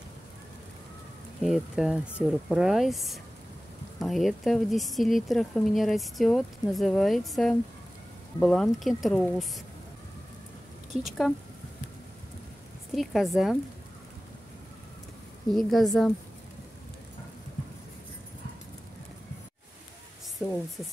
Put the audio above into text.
Это сюрприз. А это в 10 литрах у меня растет. Называется Бланкет Роуз. Птичка. Стрекоза. Егоза. Солнце.